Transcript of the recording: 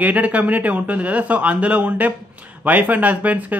Gated community ఉంటుంది కదా, so అందులో ఉండే వైఫ్ అండ్ హస్బెండ్స్కి.